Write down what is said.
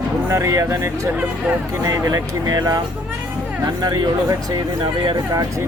புன்னறி அதனைச் செல்லும் போக்கினை விலக்கி மேலாம் நன்னறி ஒழுகச் செய்து நவையறு காட்சி.